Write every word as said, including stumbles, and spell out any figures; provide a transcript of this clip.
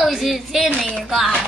Is in there, guys.